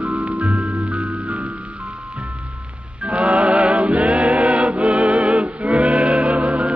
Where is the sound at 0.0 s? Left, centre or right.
Right.